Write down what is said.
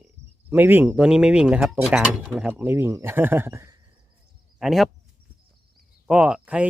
ไม่วิ่งตัวนี้ไม่วิ่งนะครับ ตรงกลางนะครับ ไม่วิ่ง อันนี้ครับ ก็ใคร